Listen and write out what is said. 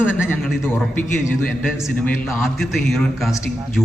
തന്നെ ഞങ്ങൾ ഇത് ഉറപ്പിക്കുകയും ചെയ്തു. എന്റെ സിനിമയിലുള്ള ആദ്യത്തെ ഹീറോയിൻ കാസ്റ്റിംഗ്.